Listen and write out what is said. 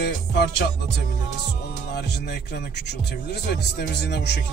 Parça atlatabiliriz. Onun haricinde ekranı küçültebiliriz ve listemizi yine bu şekilde.